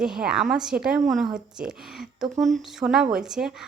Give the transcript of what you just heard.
হ্যাঁ, আমার সেটাই মনে হচ্ছে। তখন সোনা বলছে।